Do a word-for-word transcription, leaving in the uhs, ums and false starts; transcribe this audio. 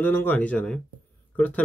느는 거 아니잖아요. 그렇다면.